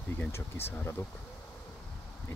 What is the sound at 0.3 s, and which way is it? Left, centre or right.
Speech, left.